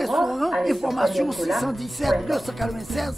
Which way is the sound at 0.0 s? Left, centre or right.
Centre.